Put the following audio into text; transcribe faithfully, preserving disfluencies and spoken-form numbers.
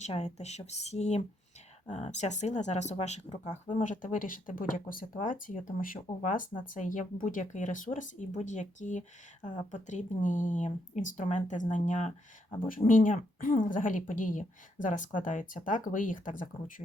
Що всі, е, вся сила зараз у ваших руках. Ви можете вирішити будь-яку ситуацію, тому що у вас на це є будь-який ресурс і будь-які е, потрібні інструменти, знання або ж вміння. Взагалі події зараз складаються так, ви їх так закручуєте.